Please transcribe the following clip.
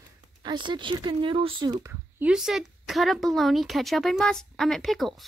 I said chicken noodle soup. You said cut up bologna, ketchup, and I meant pickles.